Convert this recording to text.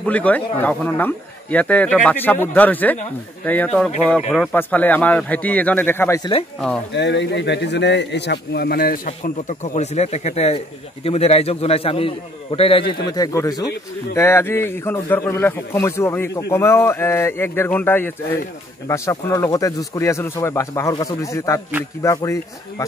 বুলি কয় গাঁওখনৰ নাম। ইয়াতে এটা বাচ্চা উদ্ধাৰ হৈছে। ইহঁতৰ ঘৰৰ পাছফালে আমাৰ ভাইটি এজনে দেখা পাইছিলে। এই ভাইটিজনে এই সাপ মানে সাপখন প্ৰত্যক্ষ কৰিছিলে। তেখেতে ইতিমধ্যে ৰাইজক জনাইছে। আমি গোটেই ৰাইজে ইতিমধ্যে একগোট হৈছোঁ। আজি এইখন উদ্ধাৰ কৰিবলৈ সক্ষম হৈছোঁ। আমি কমেও 1-1.5 ঘণ্টা বাছ সাপখনৰ লগতে যুঁজ কৰি আছিলোঁ। চবে বাঁহৰ গছত উঠিছে, তাত কিবা কৰি।